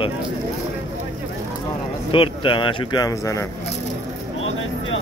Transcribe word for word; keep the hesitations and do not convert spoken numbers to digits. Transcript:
To'rtta mana shu ukamizdan ham.